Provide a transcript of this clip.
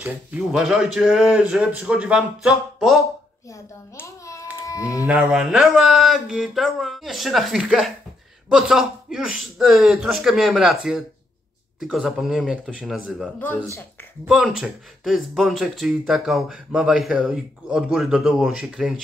I uważajcie, że przychodzi wam co? Po? Powiadomienie. Nara, nara, gitara. Jeszcze na chwilkę, bo co? Już troszkę miałem rację. Tylko zapomniałem, jak to się nazywa. Bączek. To jest bączek. To jest bączek, czyli taką ma wajchę i od góry do dołu on się kręci.